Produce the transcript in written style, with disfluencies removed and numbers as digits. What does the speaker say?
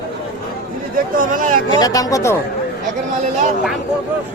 দেখতে হবে না। এটার দাম কত? একের মাল।